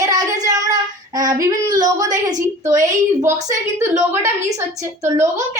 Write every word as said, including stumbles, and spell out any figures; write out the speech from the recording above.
এর আগে যে আমরা আহ, বিভিন্ন লোগো দেখেছি, তো এই বক্সের কিন্তু লোগোটা মিস হচ্ছে। তো লোগো।